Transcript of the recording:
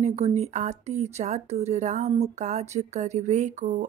गुनि आति चातुर राम काज करिबे को।